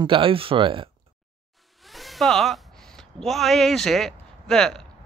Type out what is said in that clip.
Go for it. But why is it that